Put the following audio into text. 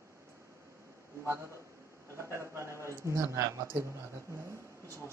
না না, মাথায় কোনো আঘাত নাই।